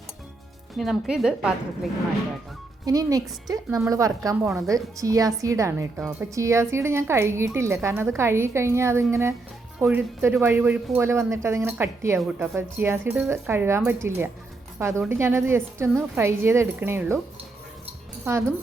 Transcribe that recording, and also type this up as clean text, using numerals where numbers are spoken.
ഇനി നമുക്ക് ഇത് പാത്രത്തിലേക്ക് മാറ്റാം കേട്ടോ. ഇനി നെക്സ്റ്റ് നമ്മൾ വറുക്കാൻ പോണത് ചിയാ സീഡാണ് കേട്ടോ. അപ്പോൾ ചിയാ സീഡ് ഞാൻ കഴുകിയിട്ടില്ല, കാരണം അത് കഴുകി കഴിഞ്ഞാൽ അതിങ്ങനെ കൊഴുത്തൊരു വഴുവഴുപ്പ് പോലെ വന്നിട്ട് അതിങ്ങനെ കട്ടിയാവും കേട്ടോ. അപ്പോൾ ചിയാ സീഡ് കഴുകാൻ പറ്റില്ല. അപ്പോൾ അതുകൊണ്ട് ഞാനത് ജസ്റ്റ് ഒന്ന് ഫ്രൈ ചെയ്തെടുക്കണേ ഉള്ളൂ. അപ്പോൾ അതും